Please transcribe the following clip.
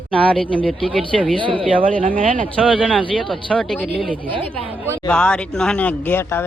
આ રીતની બધી ટિકિટ છે 20 રૂપિયા વાળી અને અમે હે ને 6 જણા છીએ તો 6 ટિકિટ લઈ લીધી છે. આ રીતનો હે ને ગેટ આવે.